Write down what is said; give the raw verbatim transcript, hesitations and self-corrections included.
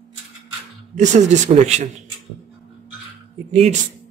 This is disconnection. It needs